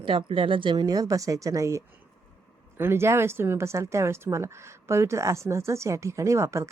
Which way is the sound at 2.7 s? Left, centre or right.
Right.